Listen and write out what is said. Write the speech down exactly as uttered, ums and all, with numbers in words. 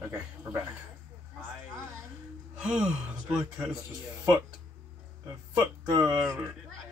Okay, we're back. The blood cat is just fucked. Uh, fucked. Uh,